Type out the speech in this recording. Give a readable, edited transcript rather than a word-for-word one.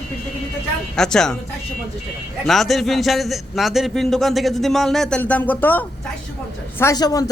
থেকে নিতে চান, আচ্ছা। 450 টাকা। নাদের পিন শাড়ি, নাদের পিন দোকান থেকে যদি মাল নেয় তাহলে দাম কত? 450। 450।